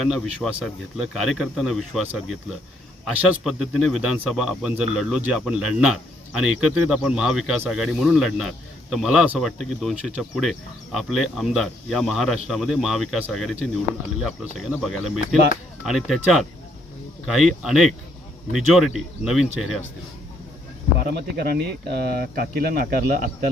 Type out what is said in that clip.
विश्वासात घेतलं, कार्यकर्त्यांना विश्वासात घेतलं, अशाच पद्धतीने विधानसभा आपण जर लढलो, जे आपण लढणार आणि एकत्रित आपण महाविकास आघाडी म्हणून लढणार, तर मला असं वाटतं की 200च्या पुढे आपले आमदार या महाराष्ट्रामध्ये महाविकास आघाडीचे निवडून आलेले आपल्या सगळ्यांना बघायला मिळतील आणि त्याच्यात काही अनेक मेजॉरिटी नवीन चेहरे असतील. बारामतीकरांनी काकीला नाकारलं, आत्याला.